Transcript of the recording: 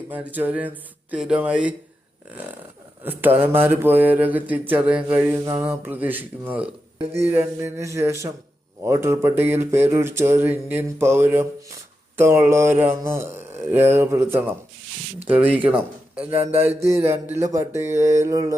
മരിച്ചവരെയും സ്ഥിരമായി സ്ഥലം മാറിപ്പോയവരൊക്കെ തിരിച്ചറിയാൻ കഴിയുമെന്നാണ് പ്രതീക്ഷിക്കുന്നത്. 2002-ന് ശേഷം വോട്ടർ പട്ടികയിൽ പേരൊഴിച്ചവർ ഇന്ത്യൻ പൗരത്വമുള്ളവരാണെന്ന് രേഖപ്പെടുത്തണം, തെളിയിക്കണം. 2002-ലെ പട്ടികയിലുള്ള.